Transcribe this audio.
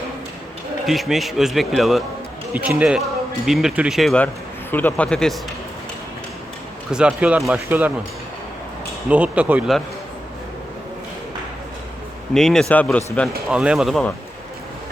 Pişmiş Özbek pilavı. İçinde bin bir türlü şey var. Şurada patates kızartıyorlar mı, haşlıyorlar mı? Nohut da koydular. Neyin nesi abi burası? Ben anlayamadım ama.